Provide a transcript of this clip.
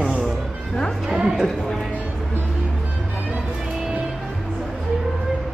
Huh?